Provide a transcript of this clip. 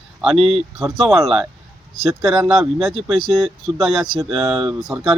आणि खर्च वाढला आहे. शेतकऱ्यांना विम्याचे पैसेसुद्धा या सरकारी.